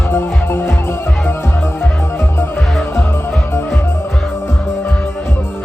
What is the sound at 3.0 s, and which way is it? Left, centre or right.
Music, left.